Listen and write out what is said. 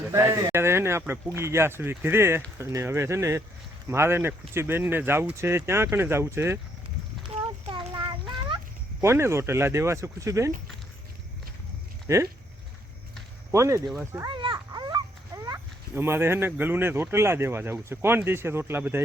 અત્યારે એને આપણે પૂગી ગયા છે ઘરે અને હવે છે ને મારે ને ખુશીબેનને જવું છે. ક્યાં કણે જવું છે? કોને રોટલા દેવા છે ખુશીબેન? હે, કોને દેવા છે? અમારે હે ને ગલુને રોટલા દેવા જવું છે. કોણ દેશે રોટલા બધા?